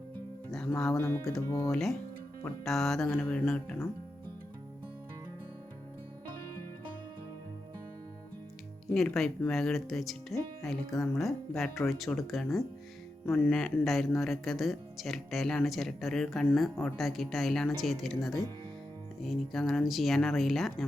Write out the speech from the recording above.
മാവ് നമുക്കിതുപോലെ പൊട്ടാതെ അങ്ങനെ വീണ് കിട്ടണം. ഇനി ഒരു പൈപ്പിംഗ് ബാഗ് എടുത്ത് വെച്ചിട്ട് അതിലേക്ക് നമ്മൾ ബാറ്റർ ഒഴിച്ച് കൊടുക്കുകയാണ്. മുന്നേ ഉണ്ടായിരുന്നവരൊക്കെ അത് ചിരട്ടയിലാണ്, ചിരട്ട ഒരു കണ്ണ് ഓട്ടാക്കിയിട്ട് അതിലാണ് ചെയ്തിരുന്നത്. എനിക്കങ്ങനെയൊന്നും ചെയ്യാനറിയില്ല. ഞാൻ